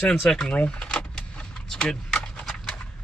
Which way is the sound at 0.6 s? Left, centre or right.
Left.